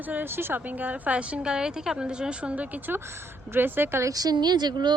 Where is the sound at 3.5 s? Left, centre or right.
Right.